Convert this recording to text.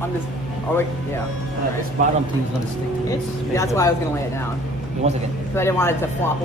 I'm just, oh wait, yeah. This bottom thing is gonna stick to this. That's why I was gonna lay it down. Okay, one second. Because I didn't want it to flop.